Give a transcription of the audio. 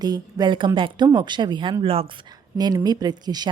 Welcome back to Moksha Vihaan vlogs. నేను మీ ప్రత్యూష.